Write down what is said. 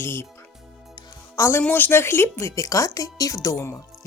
Хліб. Але можна хліб випікати і вдома.